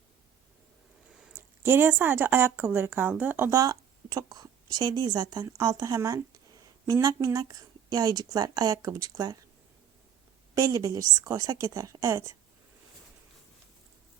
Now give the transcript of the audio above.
Geriye sadece ayakkabıları kaldı. O da çok şey değil zaten. Alta hemen minnak minnak yaycıklar, ayakkabıcıklar. Belli belirsiz koysak yeter. Evet.